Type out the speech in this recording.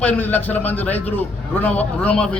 8 లక్షల మంది రైతులు రుణమాఫీ.